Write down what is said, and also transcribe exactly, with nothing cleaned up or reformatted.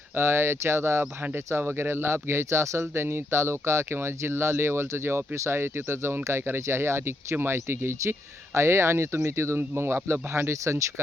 याच्या भांड्याचा वगैरे लाभ घ्यायचा असेल त्यांनी तालुका किंवा जिल्हा लेवलचं जे ऑफिस आहे तिथं जाऊन काय करायचे आहे, अधिकची माहिती घ्यायची आहे आणि तुम्ही तिथून मग आपलं भांडे संच.